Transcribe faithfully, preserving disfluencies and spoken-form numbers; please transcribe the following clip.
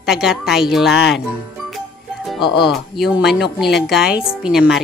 Taga Thailand. Oo, yung manok nila guys, pinamari.